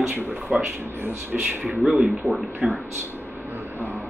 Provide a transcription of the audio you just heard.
Answer to the question is it should be really important to parents.